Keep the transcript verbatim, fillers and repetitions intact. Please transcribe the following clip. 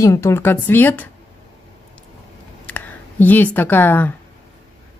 Один только цвет. Есть такая.